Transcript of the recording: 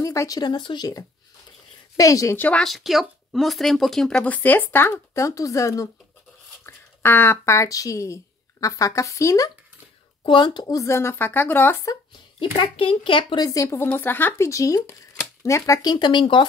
E vai tirando a sujeira. Bem, gente, eu acho que eu mostrei um pouquinho pra vocês, tá? Tanto usando a faca fina, quanto usando a faca grossa. E pra quem quer, por exemplo, eu vou mostrar rapidinho, né? Pra quem também gosta.